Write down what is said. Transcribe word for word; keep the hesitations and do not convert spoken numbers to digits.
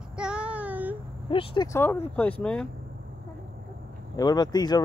Stone. There's sticks all over the place, man. Hey, what about these over?